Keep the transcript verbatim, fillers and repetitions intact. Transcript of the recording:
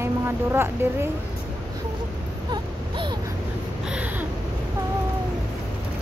Ay mga dura dire.